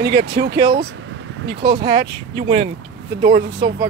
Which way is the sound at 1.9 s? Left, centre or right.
Centre.